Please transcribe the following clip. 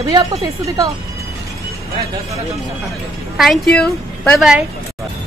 भैया आपका फेस तो दिखाओ। Thank you, bye bye.